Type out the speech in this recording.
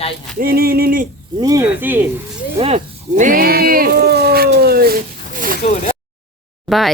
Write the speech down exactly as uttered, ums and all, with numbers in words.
นี่นี่นี่นี่นี่สิเออ นี่ สู้เด้อ บาย.